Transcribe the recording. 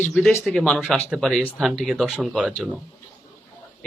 বিদেশ থেকে মানুষ আসতে পারে এই স্থানটিকে দর্শন করার জন্য।